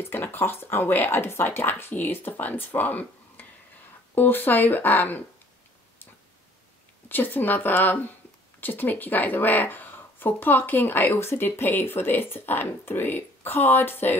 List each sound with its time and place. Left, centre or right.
0.0 s speech: left
7.1 s speech: left